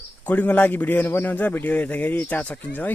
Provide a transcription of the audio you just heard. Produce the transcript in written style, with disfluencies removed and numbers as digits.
कोडिङको लागि भिडियो हेर्नुपर्ने हुन्छ, भिडियो हेर्दाखेरि चार्ज सकिन्छ है।